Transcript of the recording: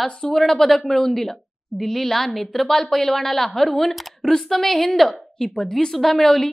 सुवर्ण पदक मिळवून दिलं. दिल्लीला नेत्रपाल पैलवानाला हरवून रुस्तमे हिंद ही पदवी सुद्धा मिळवली.